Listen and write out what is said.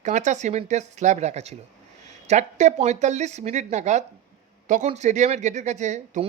কাঁচা সিমেন্টের স্ল্যাব রাখা ছিল। 4টে 45 মিনিট নাগাদ তখন স্টেডিয়ামের গেটের কাছে।